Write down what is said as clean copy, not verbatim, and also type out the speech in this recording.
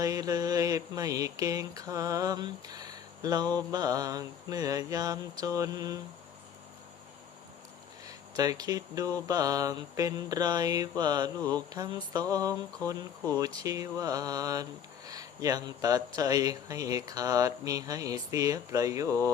เลยไม่เกรงขาม เราบ้างเมื่อยามจน จะคิดดูบ้างเป็นไรว่าลูกทั้งสองคนคู่ชีวาน ยังตัดใจให้ขาดมิให้เสียประโย